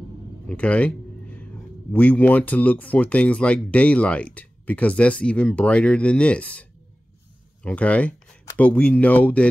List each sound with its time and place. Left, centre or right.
0.5 s a man's voice: centre